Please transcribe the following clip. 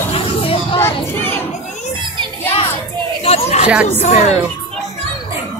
Jack Sparrow.